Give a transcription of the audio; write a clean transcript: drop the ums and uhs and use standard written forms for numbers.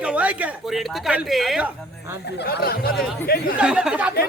Okay. ஒரு எடுத்துக்காட்டு.